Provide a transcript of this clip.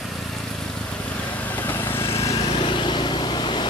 (no speech)